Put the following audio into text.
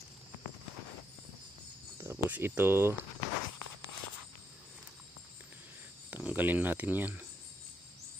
Tapos ito, tanggalin natin yan.